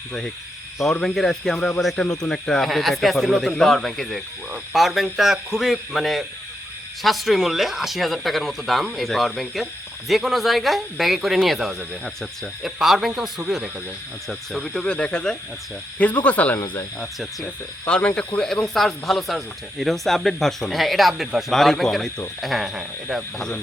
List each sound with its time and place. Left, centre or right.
1.0 s speech: centre
14.8 s speech: centre
18.3 s speech: centre